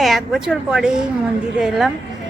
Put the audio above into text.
এক বছর পরেই মন্দিরে এলাম।